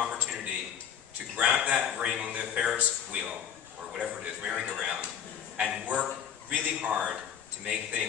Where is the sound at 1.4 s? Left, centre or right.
Right.